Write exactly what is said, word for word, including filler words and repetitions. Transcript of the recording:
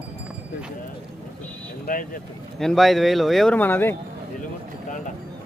ఎనభై ఐదు వేలు. ఎవరు మనది?